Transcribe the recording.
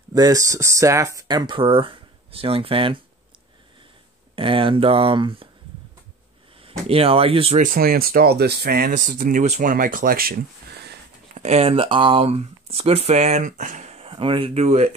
This Saph Emperor ceiling fan. And, you know, I just recently installed this fan. This is the newest one in my collection. And, it's a good fan. I'm going to do a